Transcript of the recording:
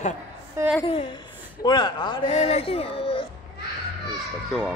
ほら、あれ。どうですか、今日は。